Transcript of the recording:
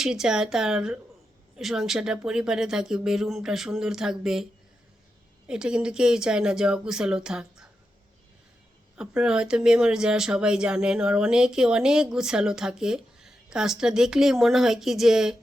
চায় তার সংসারটা পরিবারে থাকবে, রুমটা সুন্দর থাকবে। এটা কিন্তু কেউই চায় না যে অগুছালো থাক। আপনারা হয়তো মেয়ে মানুষ যারা সবাই জানেন, আর অনেকে অনেক গুছালো থাকে, কাজটা দেখলেই মনে হয় কি যে।